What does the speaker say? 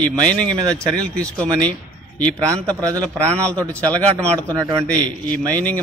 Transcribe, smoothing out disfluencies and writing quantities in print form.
ఈ మైనింగ్ మీద చర్యలు తీసుకోమని, ఈ ప్రాంత ప్రజల ప్రాణాలతోటి చెలగాటమాడుతున్నటువంటి ఈ మైనింగ్.